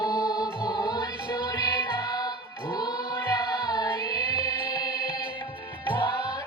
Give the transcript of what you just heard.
সুরে দাও উড়ায়ে।